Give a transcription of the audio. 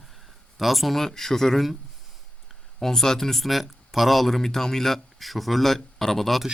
Daha sonra şoförün 10 saatin üstüne para alırım ithamıyla şoförle arabada atış.